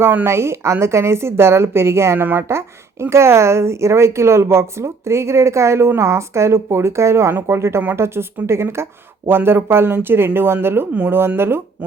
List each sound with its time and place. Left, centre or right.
0.0 s speech: right
0.3 s a woman's voice: right